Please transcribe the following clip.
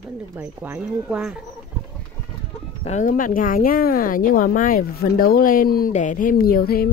Vẫn được 7 quả như hôm qua. Cảm ơn bạn gà nhá. Nhưng mà mai phải phấn đấu lên để thêm nhiều thêm.